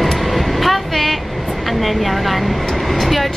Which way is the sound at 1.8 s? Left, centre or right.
Centre.